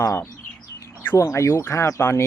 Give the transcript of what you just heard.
ช่วงอายุข้าวตอนนี้